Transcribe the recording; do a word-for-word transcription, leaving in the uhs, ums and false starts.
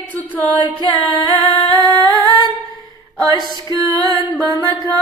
Tutarken aşkın bana.